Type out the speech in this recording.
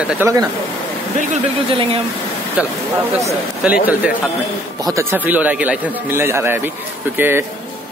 चलोगे ना? बिल्कुल बिल्कुल चलेंगे हम। चलो चलिए चलते हैं साथ में। बहुत अच्छा फील हो रहा है कि लाइसेंस मिलने जा रहा है अभी, क्योंकि।